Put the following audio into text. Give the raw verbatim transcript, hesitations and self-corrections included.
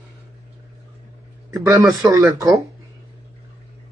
Ibrahima Sorlenkon.